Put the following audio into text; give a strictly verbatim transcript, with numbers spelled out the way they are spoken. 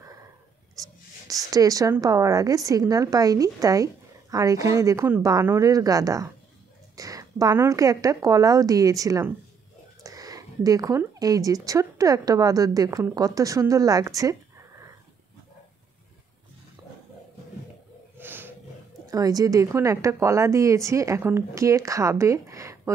Station পাওয়ার আগে signal পাইনি তাই। আর এখানে দেখুন বানরের গাদা, বানরকে একটা কলাও দিয়েছিলাম। দেখুন এই যে ছোট্ট একটা বাঁদর, দেখুন কত সুন্দর লাগছে। ওই যে দেখুন একটা কলা দিয়েছি, এখন কে খাবে।